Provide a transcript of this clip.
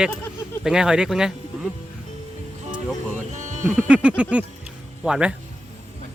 เป็นไงหอยเด็กเป็นไง เดี๋ยวเผิน หวานไหม?